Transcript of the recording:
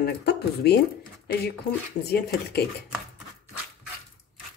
رطب وزوين، يجيكم مزيان في هذا الكيك.